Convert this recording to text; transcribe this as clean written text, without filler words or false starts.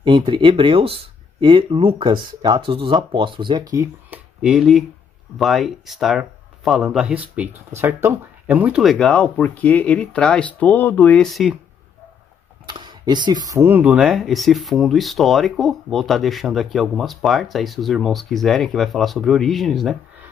Entre Hebreus e Lucas, Atos dos Apóstolos. E aqui ele vai estar falando a respeito, tá certo? Então, é muito legal porque ele traz todo esse fundo, né? Esse fundo histórico. Vou estar deixando aqui algumas partes, aí se os irmãos quiserem, aqui vai falar sobre Orígenes, né?